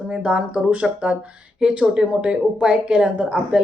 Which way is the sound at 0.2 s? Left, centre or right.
Right.